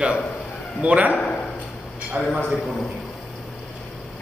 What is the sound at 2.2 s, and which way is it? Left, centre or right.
Speech, right.